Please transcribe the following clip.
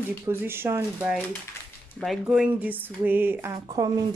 The position by going this way and coming.